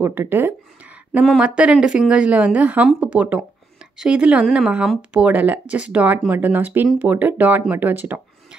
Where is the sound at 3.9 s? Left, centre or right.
Centre.